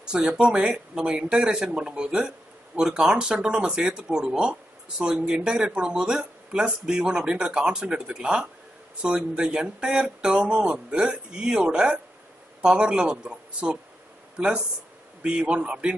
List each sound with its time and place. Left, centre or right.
0.0 s speech: centre